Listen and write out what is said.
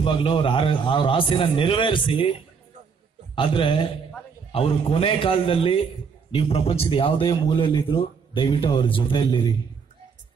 ಅವ್ರ ಆಸೆನ ನೆರವೇರಿಸಿ. ಆದ್ರೆ ಅವ್ರ ಕೊನೆ ಕಾಲದಲ್ಲಿ ನೀವು ಪ್ರಪಂಚದ ಯಾವುದೇ ಮೂಲೆಯಲ್ಲಿದ್ರು ದಯವಿಟ್ಟು ಅವ್ರ ಜೊತೆಯಲ್ಲಿರಿ.